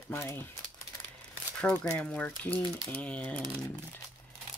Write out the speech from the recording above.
My program working, and